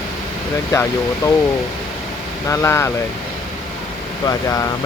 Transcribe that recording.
เนื่องจากอยู่ตู้ หน้าล่าเลย ก็อาจจะ